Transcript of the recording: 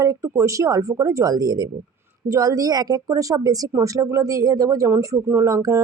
একটু কষিয়ে অল্প করে জল দিয়ে দেবো। জল দিয়ে এক এক করে সব বেসিক মশলাগুলো দিয়ে দেবো, যেমন শুকনো লঙ্কা।